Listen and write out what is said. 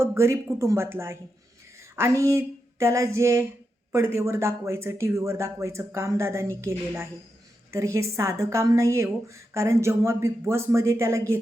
गरीब कुटुंबातला आहे आणि त्याला जे पडद्यावर दाखवायचं, टीव्हीवर दाखवायचं काम दादांनी केलेलं आहे, तर हे साधं काम नाही आहे हो. कारण जेव्हा बिग बॉसमध्ये त्याला घेतलं.